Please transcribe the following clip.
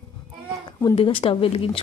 ముందుగా స్టవ్ వెలిగించు.